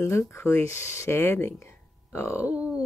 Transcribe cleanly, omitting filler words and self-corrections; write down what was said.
Look who is shedding. Oh.